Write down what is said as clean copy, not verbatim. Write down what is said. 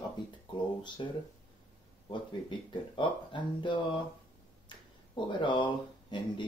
A bit closer what we picked up, and overall ending.